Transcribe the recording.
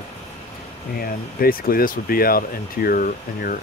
And basically this would be out into your